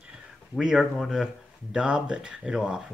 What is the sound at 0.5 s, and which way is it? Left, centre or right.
Speech, centre.